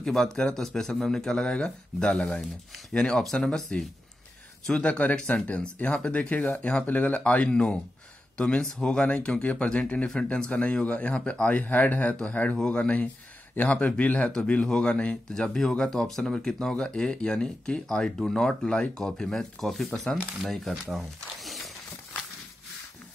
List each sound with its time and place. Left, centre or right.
0.0 s speech: centre
4.8 s speech: centre
20.4 s speech: centre
20.9 s a sound: centre